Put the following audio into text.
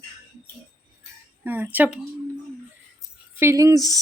చెప్పు ఫీలింగ్స్.